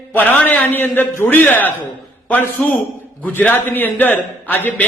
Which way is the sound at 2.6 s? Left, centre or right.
Left.